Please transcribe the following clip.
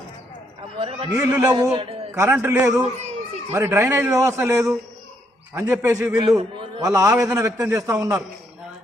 నీళ్లు లేవు, కరెంటు లేదు, మరి డ్రైనేజ్ వ్యవస్థ లేదు అని చెప్పేసి వీళ్ళు వాళ్ళ ఆవేదన వ్యక్తం చేస్తూ ఉన్నారు.